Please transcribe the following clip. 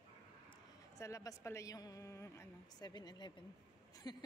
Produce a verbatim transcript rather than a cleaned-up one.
Sa labas pala yung ano, seven eleven.